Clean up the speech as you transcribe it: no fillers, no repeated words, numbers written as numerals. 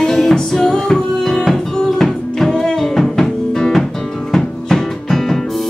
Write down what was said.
I saw a world full of damage.